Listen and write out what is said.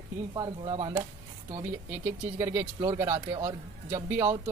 Theme park Ghorabandha. तो अभी एक एक चीज़ करके एक्सप्लोर कराते हैं और जब भी आओ तो।